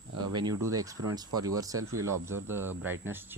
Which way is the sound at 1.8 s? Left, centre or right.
Right.